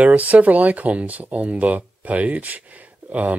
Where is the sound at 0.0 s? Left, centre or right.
Right.